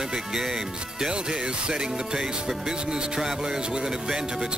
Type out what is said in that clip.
Olympic Games, Delta is setting the pace for business travelers with an event of its